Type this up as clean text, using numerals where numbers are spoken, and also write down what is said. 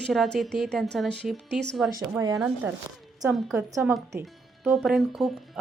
उशिराच येते. त्यांचं नशीब 30 वर्ष वयानंतर चमकते. तोपर्यंत खूप.